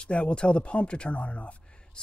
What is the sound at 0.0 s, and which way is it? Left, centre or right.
Speech, left.